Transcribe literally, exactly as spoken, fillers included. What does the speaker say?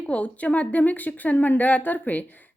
व उच्च माध्यमिक शिक्षण मंडळातर्फे.